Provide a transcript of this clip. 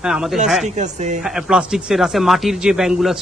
হ্যাঁ, আমাদের প্লাস্টিক আছে, হ্যাঁ, প্লাস্টিক্সের আছে, মাটির যে ব্যাংকগুলো।